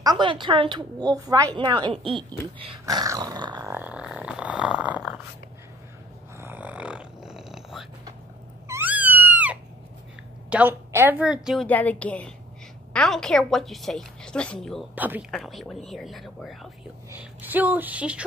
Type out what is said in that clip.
I'm going to turn to a wolf right now and eat you. Don't ever do that again. I don't care what you say. Listen, you little puppy. I don't want to hear another word out of you. She's